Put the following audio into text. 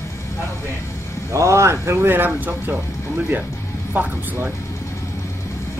Panel van. Oh, panel van haven't chop chop. I'm with you. Fuck, I'm slow.